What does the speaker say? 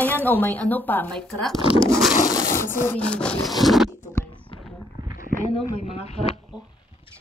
Ayan oh, may ano pa, may crack. Kasi renovate dito, guys. Oh. Ayan oh, may mga crack oh.